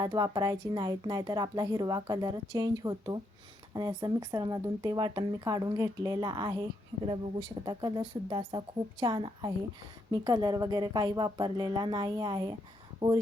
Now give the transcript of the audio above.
वापरायची नाहीत, नाहीतर आपला हिरवा कलर चेंज होतो. आणि असं मिक्सरमधून ते वाटण मी काढून घेतलेलं आहे. इकडं बघू शकता कलरसुद्धा असा खूप छान आहे. मी कलर वगैरे काही वापरलेला नाही आहे.